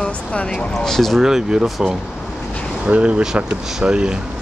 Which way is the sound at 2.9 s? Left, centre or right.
Right.